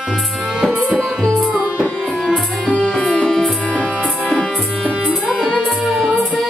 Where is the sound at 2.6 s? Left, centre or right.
Centre.